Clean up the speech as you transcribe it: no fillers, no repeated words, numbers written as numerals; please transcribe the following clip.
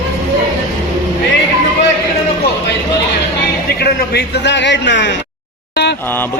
तिकडे नको, इथं जागा आहेत ना.